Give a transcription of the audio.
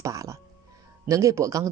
罢了，能给跛刚。